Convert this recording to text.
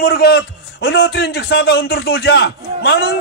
Мөргөөд өнөөдрийн жагсаалаа өндөрлүүлье. Манан.